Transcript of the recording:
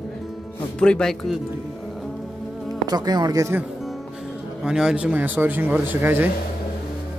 पुरै बाइकको चक्कै अड्केको थियो। अनि अहिले चाहिँ म यहाँ सर्भिसिङ गर्दैछु गाइज है।